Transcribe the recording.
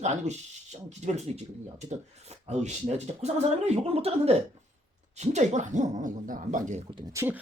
아니고 씨, 기집애일 수도 있지. 근데 어쨌든 아우 씨, 내가 진짜 고상한 사람이라 욕을 못 하겠는데 진짜 이건 아니야. 이건 난 안 봐 이제 그럴 때는.